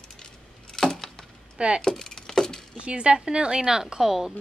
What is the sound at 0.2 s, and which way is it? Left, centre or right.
Keys jangling, centre.